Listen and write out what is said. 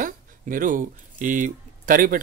మీరు ఈ తరిగి.